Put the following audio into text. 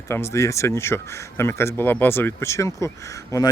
Там, здається, нічого. Там якась була база відпочинку, вона.